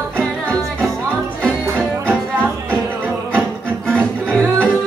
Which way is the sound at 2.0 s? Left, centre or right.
Centre.